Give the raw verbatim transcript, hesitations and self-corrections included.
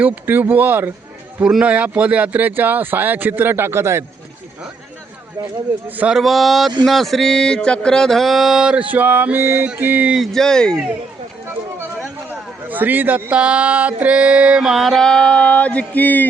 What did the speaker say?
यूट्यूबवर पूर्ण ह्या पदयात्रेच्या छायाचित्र टाकत आहेत. सर्वज्ञ श्री चक्रधर स्वामी की जय. श्री दत्तात्रय महाराज की.